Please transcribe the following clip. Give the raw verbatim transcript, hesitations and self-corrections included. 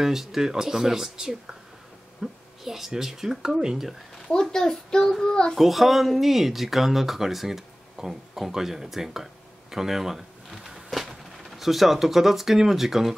して温めればいい。冷やし中華。冷やし中華はいいんじゃない？おっと、ストーブはご飯に時間がかかりすぎて、こん今回じゃない、前回、去年はね。そして後片付けにも時間が。